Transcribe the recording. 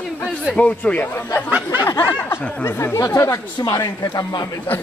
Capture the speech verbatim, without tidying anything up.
Współczuję wam. No co tak trzyma rękę tam mamy? Tak?